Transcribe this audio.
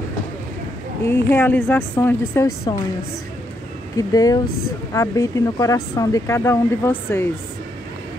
E realizações de seus sonhos. Que Deus habite no coração de cada um de vocês.